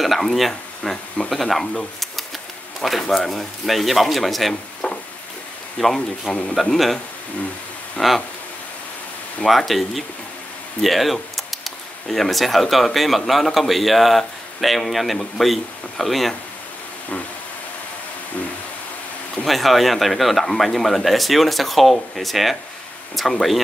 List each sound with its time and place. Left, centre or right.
0.0 s speech: centre
2.8 s speech: centre
4.8 s a sound: left
5.9 s speech: centre
6.5 s speech: centre
8.0 s speech: centre
9.5 s speech: centre
19.4 s speech: centre